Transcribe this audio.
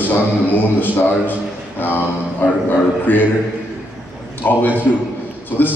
Sun, the moon, the stars, our creator, all the way through. So this